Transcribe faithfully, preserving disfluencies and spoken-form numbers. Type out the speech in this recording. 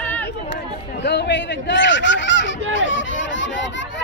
Go, Raven, go!